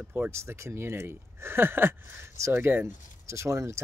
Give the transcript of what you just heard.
Supports the community. So again, just wanted to